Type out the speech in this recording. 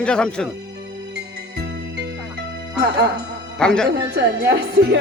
방자 삼촌. 방자. 삼촌 안녕하세요.